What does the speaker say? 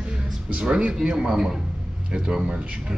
Звонит мне мама этого мальчика.